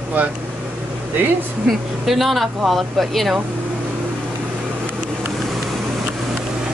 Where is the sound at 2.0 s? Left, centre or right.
Centre.